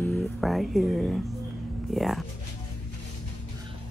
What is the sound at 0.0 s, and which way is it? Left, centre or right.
Speech, centre.